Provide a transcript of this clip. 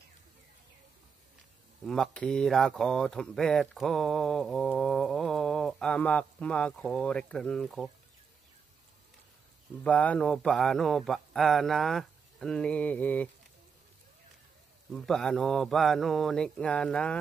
Makkirako tom·betko, amakmako rekrinko. Bano bano ba·ana ni, bano bano neng·ana.